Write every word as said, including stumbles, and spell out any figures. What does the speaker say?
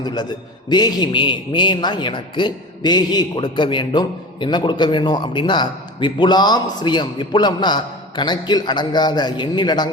அமைந்துள்ளது. தேகி மே, மேனா எனக்கு, தேகி கொடுக்க வேண்டும். என்ன கொடுக்க வேண்டும் அப்படின்னா விபுலாம் ஸ்ரீயம். விபுலம்னா கணக்கில் அடங்காத, எண்ணில் அடங்காத.